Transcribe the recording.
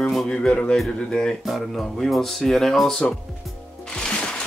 Room will be better later today. I don't know. We will see. And I also